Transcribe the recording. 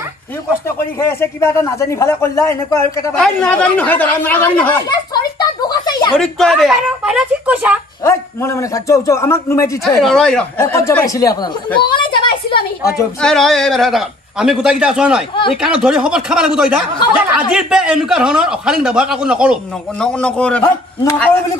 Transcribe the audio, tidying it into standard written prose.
সি কষ্ট কৰি খাই আছে, কিবা এটা নাজানি ফালে কৰিলা এনেকুৱা আৰু কেইটা। এই নাজানি নহয় দাদা, নাজানি নহয়। ইয়াৰ চৰিত্ৰ দোষ আছে ইয়াৰ। চৰিত্ৰই বেয়া। বাইদেউ ঠিক কৈছা। এই মনে মনে থাক, যাও যাও, আমাক নুমাই দি থৈ। ৰ, ৰ, ৰ। ক'ত যাব আহিছিলে আপোনালোকে? মঙলদৈ যাব আহিছিলো আমি। অ, যাও। এই ৰ, এই ৰ, ৰ, আমি গোটাইকেইটা আছো নহয়, এই কাণত ধৰি শপত খাব লাগিব তই এতিয়া যে আজিৰ পে এনেকুৱা ধৰণৰ অশালীন ব্যৱহাৰ কাকো নকৰো। নকৰো। নকৰো বুলি।